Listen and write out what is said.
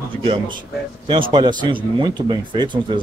Digamos. Tem uns palhacinhos muito bem feitos, uns desenhos.